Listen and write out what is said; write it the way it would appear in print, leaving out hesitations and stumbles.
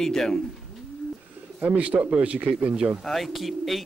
Down. How many stockbirds do you keep then, John? I keep